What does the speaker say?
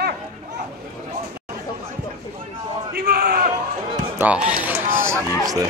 Oh, it's useless.